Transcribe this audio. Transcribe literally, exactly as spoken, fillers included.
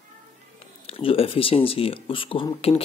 जो एफिशिएंसी है उसको हम किन।